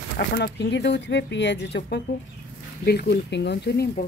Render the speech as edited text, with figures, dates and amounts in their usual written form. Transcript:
ଆପଣ ଫିଙ୍ଗି ଦେଉଥିବେ ପିଆଜ ଚୋପାକୁ, ବିଲକୁଲ ଫିଙ୍ଗନ୍ତୁନି।